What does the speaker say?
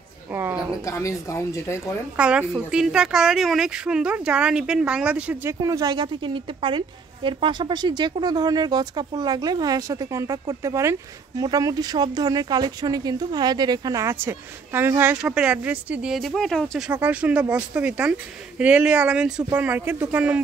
এটা আপনি কামিজ গাউন যেটাই করেন, কালারফুল, তিনটা কালারই অনেক সুন্দর। যারা নেবেন বাংলাদেশের যে কোনো জায়গা থেকে নিতে পারেন। এর পাশাপাশি যে কোনো ধরনের গজ কাপড় লাগলে ভাইয়ের সাথে কন্ট্যাক্ট করতে পারেন। মোটামুটি সব ধরনের কালেকশনই কিন্তু ভাইয়াদের এখানে আছে। তো আমি ভাইয়ের শপের অ্যাড্রেসটি দিয়ে দিব। এটা হচ্ছে সকাল সন্ধ্যা বস্ত্রবিতান, রেলওয়ে আলামিন সুপার মার্কেট, দোকান নম্বর।